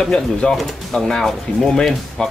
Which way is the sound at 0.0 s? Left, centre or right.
Centre.